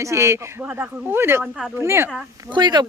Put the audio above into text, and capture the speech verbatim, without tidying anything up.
ชี บัวดาคุณ อุ้ยเดี๋ยว พรพารวย เนี่ย นะคะ คุยกับ